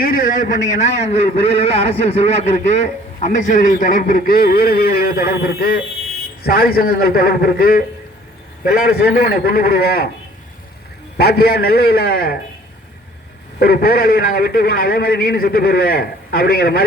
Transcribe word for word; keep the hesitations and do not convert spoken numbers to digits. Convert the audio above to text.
மீறி ஏதாவது பண்ணீங்கன்னா எங்களுக்கு பெரிய அளவில் அரசியல் செல்வாக்கு இருக்கு, அமைச்சர்கள் தொடர்பு இருக்கு, உயரதிகாரிகள் தொடர்பு இருக்கு, சாதி சங்கங்கள் தொடர்பு இருக்கு, எல்லாரும் சேர்ந்து உன்னை கொண்டு போடுவோம். பாத்தியா, நெல்லையில ஒரு போராளியை நாங்கள் விட்டு போனோம், அதே மாதிரி நீனும் செத்து போயிருவ அப்படிங்கிற மாதிரி.